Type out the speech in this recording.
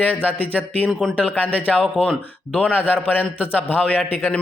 जातीच्या 3 क्विंटल कांद्याची आवक होऊन 2000पर्यंतचा भाव या ठिकाणी.